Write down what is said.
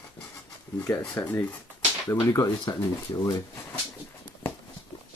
And get a technique. Then when you've got your technique, you're away.